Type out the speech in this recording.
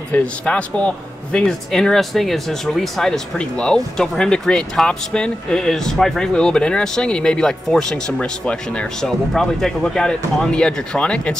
His fastball. The thing that's interesting is his release height is pretty low. So for him to create topspin is quite frankly a little bit interesting, and he may be like forcing some wrist flexion there. So we'll probably take a look at it on the Edgertronic and